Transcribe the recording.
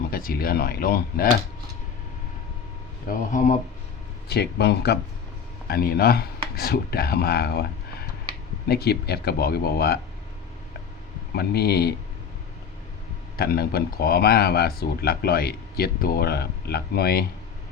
มันก็สิเหลือหน่อยลงนะ เดี๋ยวเรามา เช็คเบิ่งกับ อันนี้เนาะ สูตรดามาว่า ในคลิปแอดก็บอกอยู่บอกว่า มันมี ท่านหนึ่งเพิ่นขอมาว่าสูตรหลักร้อย7ตัวหลักหน่วย